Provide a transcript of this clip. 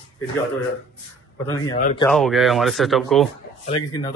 फिर भी आ जाओ यार, पता नहीं यार क्या हो गया है हमारे सेटअप को। हालांकि इसकी।